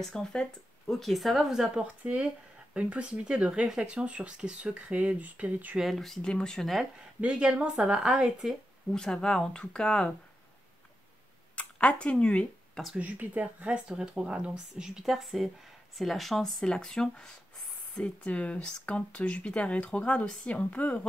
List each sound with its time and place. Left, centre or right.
0.0 s speech: centre
1.8 s speech: centre
5.8 s speech: centre
7.2 s speech: centre
8.9 s speech: centre
11.5 s speech: left
12.9 s speech: right
13.7 s speech: centre
17.9 s speech: left